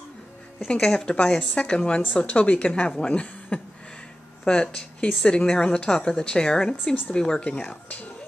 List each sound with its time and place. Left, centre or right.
0.7 s a woman's voice: centre
4.5 s a woman's voice: centre